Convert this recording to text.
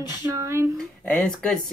9. And it's good.